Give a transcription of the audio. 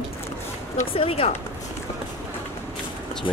綠色呢個。